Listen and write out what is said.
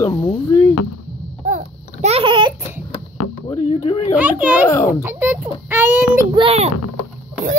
A movie? Oh, that hurt. What are you doing on the ground? I am the ground.